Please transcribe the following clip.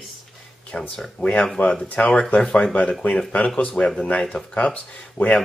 Cancer. We have the Tower clarified by the Queen of Pentacles. We have the Knight of Cups. We have